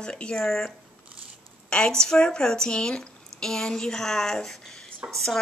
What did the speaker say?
Your eggs for protein, and you have